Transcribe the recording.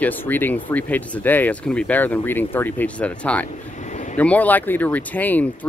Reading 3 pages a day is going to be better than reading 30 pages at a time. You're more likely to retain